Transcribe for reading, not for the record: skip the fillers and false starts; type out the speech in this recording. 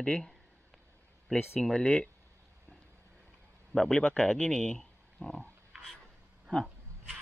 Jadi placing balik. Sebab boleh pakai lagi ni. Oh. Ha.